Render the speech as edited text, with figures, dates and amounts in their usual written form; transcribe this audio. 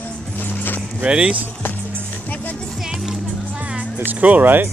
Ready? I got the same one but black. It's cool, right?